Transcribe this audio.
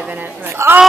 In it. But.